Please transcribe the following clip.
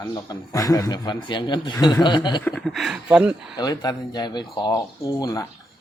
ฝันดอกกันฝันแบบเนี้ยฝันเสียเงิน ฝัน ก็เลยตัดสินใจไปขอปูนละ